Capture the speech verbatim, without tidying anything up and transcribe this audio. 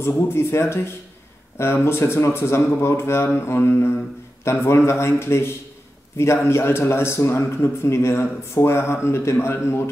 So gut wie fertig, äh, muss jetzt nur noch zusammengebaut werden und äh, dann wollen wir eigentlich wieder an die alte Leistung anknüpfen, die wir vorher hatten mit dem alten Motor.